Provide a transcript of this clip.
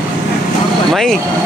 May.